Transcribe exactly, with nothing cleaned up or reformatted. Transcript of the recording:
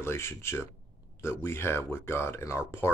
Relationship that we have with God and our part.